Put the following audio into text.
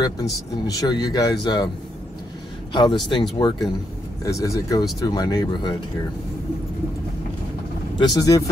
And show you guys how this thing's working as it goes through my neighborhood here. This is the